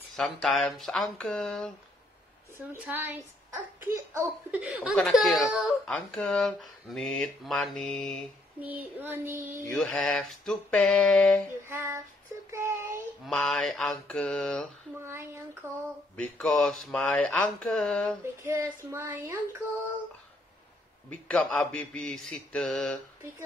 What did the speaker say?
Sometimes uncle. Sometimes uncle. Oh, Bukan uncle. Uncle need money. Need money. You have to pay. You have to pay. My uncle. My uncle. Because my uncle. Because my uncle. Become a babysitter. Become.